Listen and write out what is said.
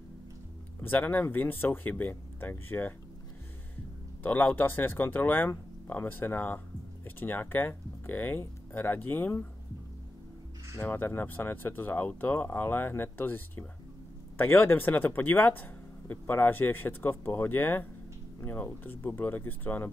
V zadaném VIN jsou chyby, takže tohle auto asi neskontrolujeme. Máme se na ještě nějaké. OK, Radim. Nemá tady napsané, co je to za auto, ale hned to zjistíme. Tak jo, jdem se na to podívat. Vypadá, že je všecko v pohodě. Mělo útržbu, bylo registrováno.